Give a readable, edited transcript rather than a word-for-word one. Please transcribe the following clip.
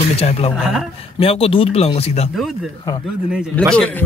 मैं चाय पिलाऊंगा, मैं आपको दूध पिलाऊंगा सीधा। दूध? हाँ। दूध नहीं चाहिए।